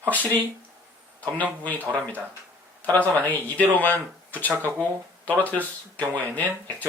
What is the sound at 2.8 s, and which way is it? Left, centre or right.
Speech, left.